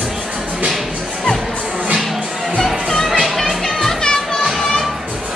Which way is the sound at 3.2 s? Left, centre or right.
Centre.